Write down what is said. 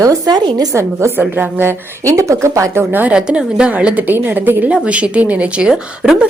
சரின்னு சண்முகம் சொல்றாங்க. இந்த பக்கம் பார்த்தோம்னா ரத்னா வந்து அழுதுட்டே நடந்த எல்லா விஷயத்தையும் நினைச்சு ரொம்ப